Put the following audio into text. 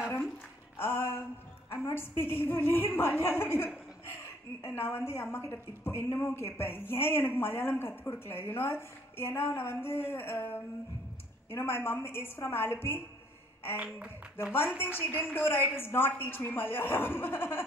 I'm not speaking fully in Malayalam. நான் வந்து என் அம்மா கிட்ட இப்போ இன்னமும் கேட்பேன், ஏன் எனக்கு மலையாளம் கற்றுக் கொடுக்கல? ஏன்னா நான் வந்து my mum is from Alleppey and the one thing she didn't do right is not teach me Malayalam.